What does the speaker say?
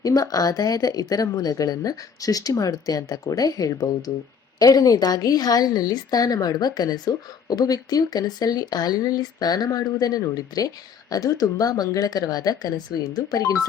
ನಿಮ್ಮ ಆದಾಯದ ಇತರ ಮೂಲಗಳನ್ನು ಸೃಷ್ಟಿ ಮಾಡುತ್ತೆ ಅಂತ ಕೂಡ ಹೇಳ್ಬಹುದು. ಎರಡನೇದಾಗಿ, ಹಾಲಿನಲ್ಲಿ ಸ್ನಾನ ಮಾಡುವ ಕನಸು. ಒಬ್ಬ ವ್ಯಕ್ತಿಯು ಕನಸಲ್ಲಿ ಹಾಲಿನಲ್ಲಿ ಸ್ನಾನ ಮಾಡುವುದನ್ನು ನೋಡಿದ್ರೆ ಅದು ತುಂಬಾ ಮಂಗಳಕರವಾದ ಕನಸು ಎಂದು ಪರಿಗಣಿಸಲಾಗುತ್ತದೆ.